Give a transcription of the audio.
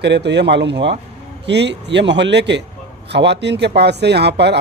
करें तो ये मालूम हुआ कि ये मोहल्ले के ख़वातीन के पास से यहाँ पर।